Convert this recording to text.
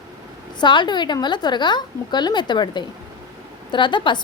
Salt వేయటం వల్ల త్వరగా ముక్కలు మెత్తబడతాయి. తర్వాత పసుపు.